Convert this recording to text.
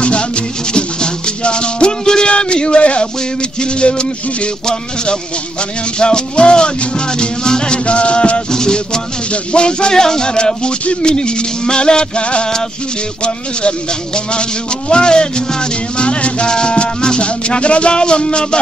Kunduriya mi waya bwe bi chille bim sule kwan zambon ban yanta. Bonsa yangara buti minim malaka sule kwan zandan kuma zu. Nagra zaban na.